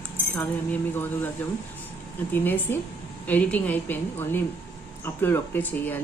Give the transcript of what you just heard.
చాలా యమ్మీ యమ్మీగా ఉంది గులాబ్ జామున్. తినేసి ఎడిటింగ్ అయిపోయింది, ఓన్లీ అప్లోడ్ ఒకటే చేయాలి.